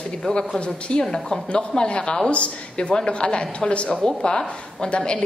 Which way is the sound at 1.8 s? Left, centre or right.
Left.